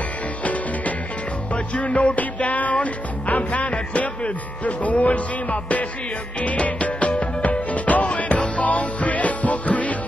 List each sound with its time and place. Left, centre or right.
0.4 s music: left